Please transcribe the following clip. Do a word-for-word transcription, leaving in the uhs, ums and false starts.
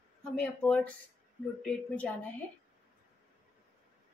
हमें upwards rotate में जाना है।